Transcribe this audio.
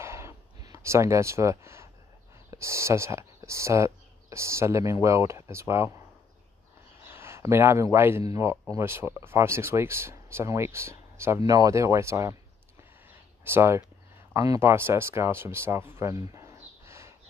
Same goes for Slimming World as well. I mean, I haven't weighed in, what, almost what, 5, 6 weeks, 7 weeks. So I have no idea what weight I am. So I'm going to buy a set of scales for myself when